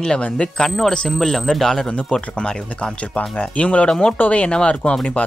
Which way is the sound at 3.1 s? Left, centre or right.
Left.